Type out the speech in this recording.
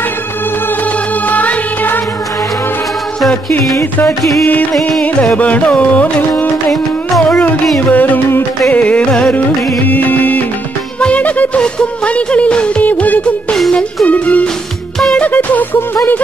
സഖീ സഖീ നീ ലെബനോനിൽ നിന്നൊഴുകി വരും തേനരുവി. വയണകൾ പൂക്കും വനികളിലൂടെ ഒഴുകും തെന്നൽ കുളിർനീ. വയണകൾ പൂക്കും വനികൾ.